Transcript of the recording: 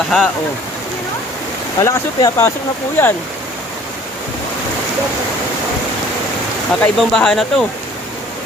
Baha, oh. Malakas po, pinapasok na po yan. Kakaibang baha na to.